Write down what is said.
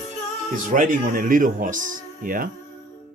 He's riding on a little horse, yeah?